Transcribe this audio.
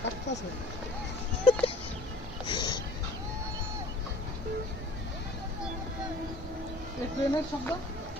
ট্রেনের শব্দ।